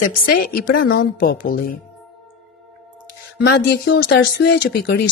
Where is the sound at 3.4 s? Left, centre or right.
Left.